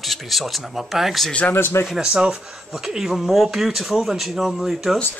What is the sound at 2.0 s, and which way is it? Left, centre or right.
Speech, centre.